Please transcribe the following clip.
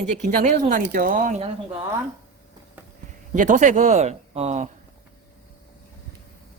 이제 긴장되는 순간이죠. 긴장되는 순간. 이제 도색을.